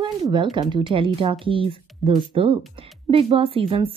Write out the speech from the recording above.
And welcome to Telly Talkies. दोस्तों, big boss season